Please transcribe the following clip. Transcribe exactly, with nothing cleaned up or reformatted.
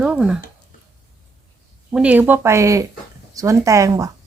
ดูนะ มื้อนี้บ่ไป สวนแตงบ่